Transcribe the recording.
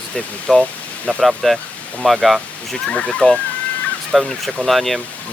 Pozytywni. To naprawdę pomaga w życiu. Mówię to z pełnym przekonaniem.